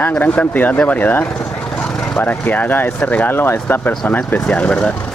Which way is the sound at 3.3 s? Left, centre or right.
Left.